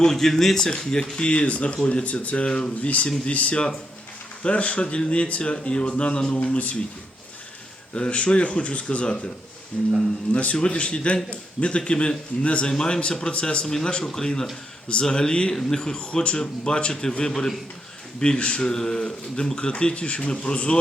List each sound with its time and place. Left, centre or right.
0.0 s a man's voice: centre
2.8 s speech: left
7.9 s speech: left
12.7 s speech: left
13.8 s a man's voice: centre
18.2 s speech: left
18.6 s speech: centre